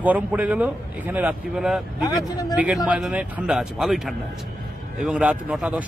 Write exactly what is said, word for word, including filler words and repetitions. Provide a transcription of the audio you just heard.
গরম পড়ে গেল এখানে রাত্রিবেলা ব্রিগেড ব্রিগেড ময়দানে ঠান্ডা আছে, ভালোই ঠান্ডা আছে। এবং রাত নটা দশ।